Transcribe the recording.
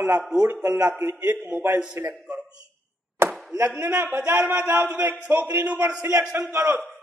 કલાક 1.5 કલાકે એક મોબાઈલ સિલેક્ટ કરો છો. લગ્નના બજારમાં જાઓ છો તો એક છોકરીનું પણ સિલેક્શન કરો છો.